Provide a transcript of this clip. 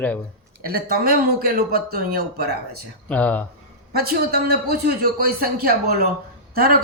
એટલે તમે મૂકેલું પત્તું અહીંયા ઉપર આવે છે. પછી હું તમને પૂછું છું, કોઈ સંખ્યા બોલો, ધારો.